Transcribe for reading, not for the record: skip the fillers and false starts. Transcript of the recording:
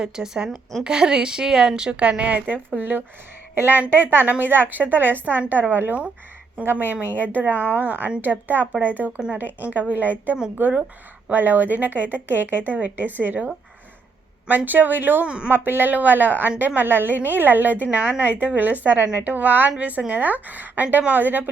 వచ్చేసాను. ఇంకా రిషి అంశుక్ అనే అయితే ఫుల్ ఎలా అంటే తన మీద అక్షంతలు వేస్తూ అంటారు వాళ్ళు. ఇంకా మేము వేయద్దురా అని చెప్తే అప్పుడైతే ఊరుకున్నారు. ఇంకా వీళ్ళైతే ముగ్గురు వాళ్ళ వదినకైతే కేక్ అయితే పెట్టేసారు. మంచిగా వీళ్ళు మా పిల్లలు వాళ్ళ అంటే మా లల్లిని లల్లొదిన అని అయితే పిలుస్తారు అన్నట్టు. వా అనిపిస్తుంది కదా. అంటే మా వదిన.